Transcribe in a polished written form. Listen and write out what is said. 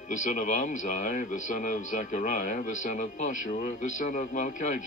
The son of Amzai, the son of Zechariah, the son of Pashur, the son of Malchijah.